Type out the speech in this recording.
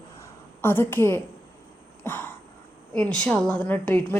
അതൊക്കെ ഇൻഷാ അള്ളാ അതിന് ട്രീറ്റ്മെൻറ്റ്.